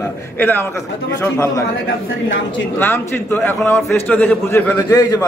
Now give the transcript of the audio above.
এটা আমার কাছে ভীষণ ভালো লাগে। নাম চিনতো, এখন আমার ফেসটা দেখে বুঝে ফেলে যে এই যে।